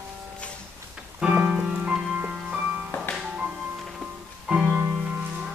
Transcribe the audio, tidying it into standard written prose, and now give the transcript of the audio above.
(no speech)